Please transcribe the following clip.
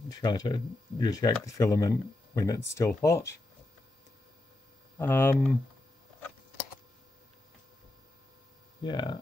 Try to reject the filament when it's still hot. Yeah,